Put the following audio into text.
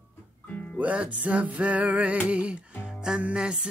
Words are very unnecessary.